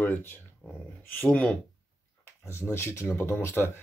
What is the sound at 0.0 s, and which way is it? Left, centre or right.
Speech, left.